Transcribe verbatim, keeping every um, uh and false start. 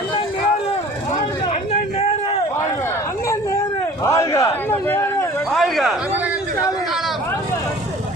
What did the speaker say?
அண்ணன் நேரு, அண்ணன் நேரு, அண்ணன் நேரு, வாழ்க. அண்ணன் நேரு. வாழ்க.